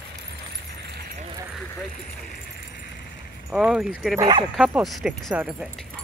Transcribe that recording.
I will have to break it for you. Oh, he's going to make a couple sticks out of it.